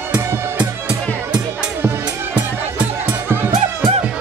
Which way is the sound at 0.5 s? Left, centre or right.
Centre.